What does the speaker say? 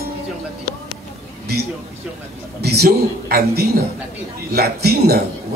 Visión Andina. Latina.